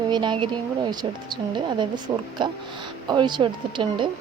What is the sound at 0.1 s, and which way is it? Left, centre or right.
A woman's voice, centre.